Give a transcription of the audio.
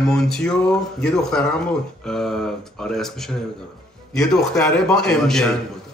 مونتی و یه دخترم بود. آره، اسمش نمی‌دونم. یه دختره با MJ. بود.